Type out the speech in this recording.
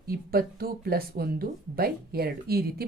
20 plus 1 by 2 ಈ ರೀತಿ.